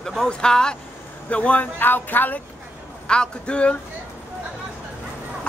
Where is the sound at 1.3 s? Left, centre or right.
Left.